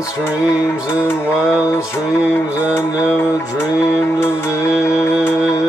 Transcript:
Streams and wildest dreams, I never dreamed of this.